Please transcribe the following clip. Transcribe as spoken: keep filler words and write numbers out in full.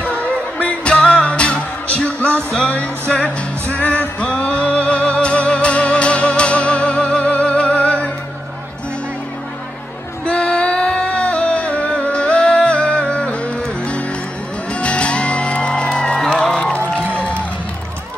Mình đã như chiếc lá xanh sẽ sẽ phai. Để cạn kiệt.